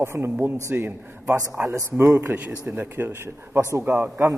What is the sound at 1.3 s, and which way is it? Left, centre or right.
Speech, right.